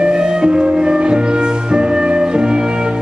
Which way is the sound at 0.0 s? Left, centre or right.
Right.